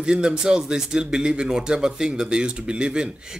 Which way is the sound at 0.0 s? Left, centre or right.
Centre.